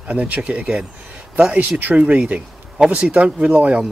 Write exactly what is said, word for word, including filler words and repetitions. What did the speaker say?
and then check it again. That is your true reading. Obviously don't rely on